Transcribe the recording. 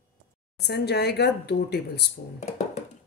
लहसुन जाएगा 2 टेबलस्पून।